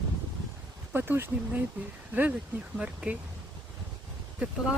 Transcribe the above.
В потужнім небі велетні хмарки, тепла.